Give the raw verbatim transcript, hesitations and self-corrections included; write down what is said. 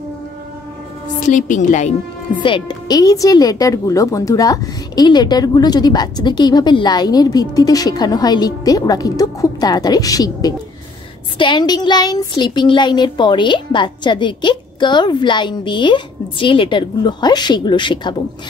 Sleeping line, Z. এই যে লেটারগুলো বন্ধুরা, এই লেটারগুলো যদি বাচ্চাদেরকে এইভাবে লাইনের ভিত্তিতে শেখানো হয় লিখতে, ওরা কিন্তু খুব তাড়াতাড়ি শিখবে। Standing line, sleeping লাইনের পরে বাচ্চাদেরকে কার্ভ লাইন দিয়ে যে লেটারগুলো হয় সেগুলো শেখাবো।